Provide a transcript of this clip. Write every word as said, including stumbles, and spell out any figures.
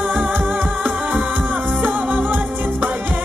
Все во власти твоей.